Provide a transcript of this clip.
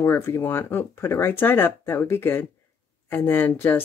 Wherever you want. Oh, put it right side up. That would be good. And then just